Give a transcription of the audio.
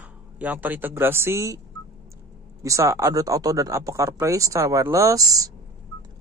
yang terintegrasi, bisa Android Auto dan Apple CarPlay secara wireless.